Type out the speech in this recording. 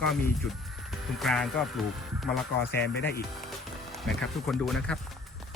ก็มีจุดตรงกลางก็ปลูกมะละกอแซมไปได้อีก นะครับ ทุกคนดูนะครับ